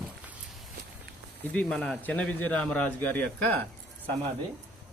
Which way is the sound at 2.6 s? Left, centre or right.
Centre.